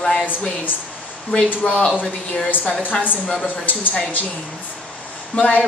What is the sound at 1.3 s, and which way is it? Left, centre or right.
Speech, left.